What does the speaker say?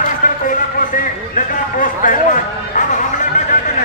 कोल्हापुर से नकाबपोश पहलवान। अब हम लड़ना चाहते।